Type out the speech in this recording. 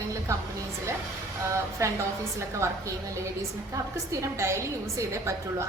ഏതെങ്കിലും കമ്പനീസിൽ front ഓഫീസിലൊക്കെ work ചെയ്യുന്ന ലേഡീസിനൊക്കെ അവർക്ക് സ്ഥിരം ഡെയിലി യൂസ് ചെയ്തേ പറ്റുള്ളൂ.